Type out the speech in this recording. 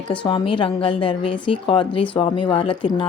స్వామి, రంగల్ దర్వేసి, Khadri స్వామి వార్ల తిరునాళ్ళ.